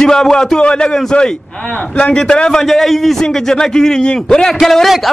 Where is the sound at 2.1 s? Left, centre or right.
Centre.